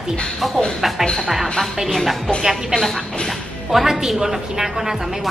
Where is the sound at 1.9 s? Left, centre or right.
Centre.